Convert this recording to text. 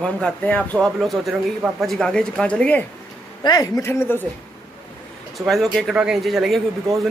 हम खाते हैं। आप लोग सोच रहे होंगे कि पापा जी कहाँ गए, कहाँ चले गए, ए मिठाई नहीं दो उसे। सो गाइस वो केक कटवा के नीचे चले गए because.